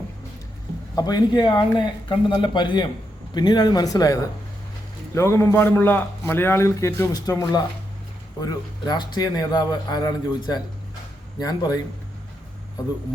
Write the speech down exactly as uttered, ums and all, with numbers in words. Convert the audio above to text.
അപ്പോൾ എനിക്ക് ആളിനെ കണ്ട് നല്ല പരിചയം. പിന്നീടാണ് മനസ്സിലായത്, ലോകമെമ്പാടുമുള്ള മലയാളികൾക്ക് ഏറ്റവും ഇഷ്ടമുള്ള ഒരു രാഷ്ട്രീയ നേതാവ് ആരാണെന്ന് ചോദിച്ചാൽ ഞാൻ പറയും അത്.